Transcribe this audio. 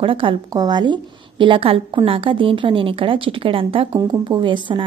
కూడా కలుపుకోవాలి. ఇలా కలుపుకున్నాక దీంట్లో నేను ఇక్కడ చిటికెడంతా కుంకుమ పువ్వు వేస్తున్నాను.